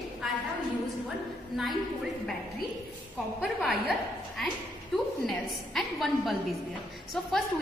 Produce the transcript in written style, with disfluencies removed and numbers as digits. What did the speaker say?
I have used one 9-volt battery, copper wire and two nails and one bulb is there. So first